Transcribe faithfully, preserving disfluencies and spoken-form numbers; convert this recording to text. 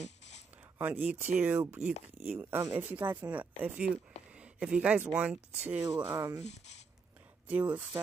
On YouTube, you, you um if you guys if you if you guys want to um do stuff.